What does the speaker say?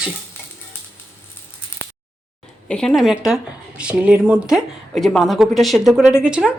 এখানে আমি একটা শিলের মধ্যে ওই যে বাঁধাকপিটা সেদ্ধ করে রেখেছিলাম।